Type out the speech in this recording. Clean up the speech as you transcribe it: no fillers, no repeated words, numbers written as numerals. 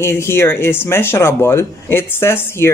Here is measurable. It says here